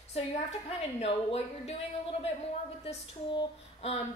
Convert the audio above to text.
So you have to kind of know what you're doing a little bit more with this tool.